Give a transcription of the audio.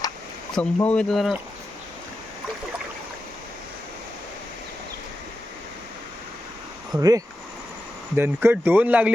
संभव येतो जरा. अरे दणकट दोन लागले.